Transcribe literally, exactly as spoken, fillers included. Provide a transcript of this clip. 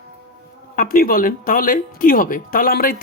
আপনি বলেন তাহলে কি হবে? তাহলে আমরা এই